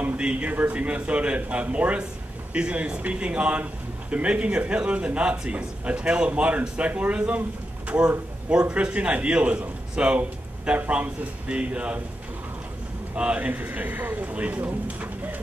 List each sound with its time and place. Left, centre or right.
0.2 s a man's voice: right
13.1 s a man's voice: right
14.9 s bird: right